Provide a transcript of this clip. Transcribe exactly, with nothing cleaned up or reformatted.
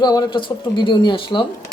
আবার একটা ছোট্ট ভিডিও নিয়ে আসলাম।